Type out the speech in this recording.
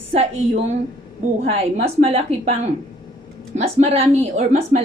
Sa iyong buhay. Mas malaki pang, mas marami or mas